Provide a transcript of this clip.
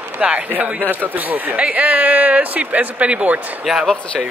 Daar. Ja, daar staat hij op, ja. Hey, Siep en zijn pennyboard. Ja, wacht eens even.